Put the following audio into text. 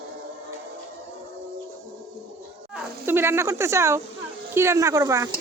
তুমি রান্না করতে চাও? কি রান্না করবা?